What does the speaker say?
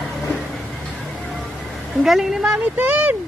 Ang galing ni Mami Ten!